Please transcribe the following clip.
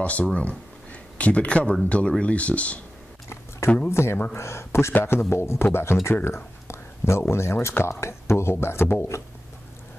The room. Keep it covered until it releases. To remove the hammer, push back on the bolt and pull back on the trigger. Note, when the hammer is cocked, it will hold back the bolt.